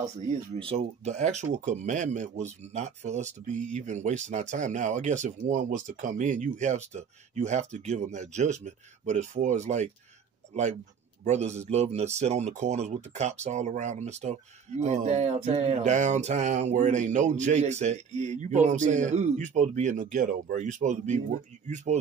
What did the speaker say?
Of Israel. So the actual commandment was not for us to be even wasting our time. Now, I guess if one was to come in, you have to give them that judgment. But as far as like brothers is loving to sit on the corners with the cops all around them and stuff. You in downtown. Downtown where it ain't no jakes at. Yeah, you supposed to be in the hood. You supposed to be in the ghetto, bro. You supposed to be. You supposed